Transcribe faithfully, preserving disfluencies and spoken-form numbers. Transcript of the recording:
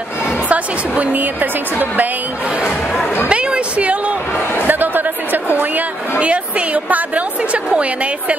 Só gente bonita, gente do bem. Bem o estilo da doutora Cíntia Cunha. E assim, o padrão Cíntia Cunha, né?